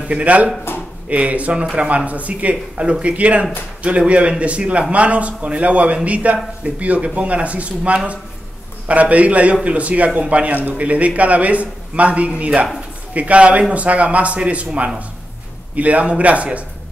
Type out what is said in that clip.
En general son nuestras manos. Así que a los que quieran, yo les voy a bendecir las manos con el agua bendita. Les pido que pongan así sus manos para pedirle a Dios que los siga acompañando, que les dé cada vez más dignidad, que cada vez nos haga más seres humanos. Y le damos gracias.